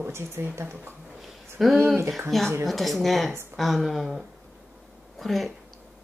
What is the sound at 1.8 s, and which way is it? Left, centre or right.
Speech, right.